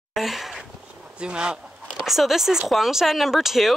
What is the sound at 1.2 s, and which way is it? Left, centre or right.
Speech, centre.